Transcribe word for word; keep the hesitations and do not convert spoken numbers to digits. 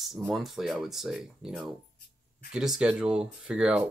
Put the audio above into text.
Monthly, I would say, you know, get a schedule, figure out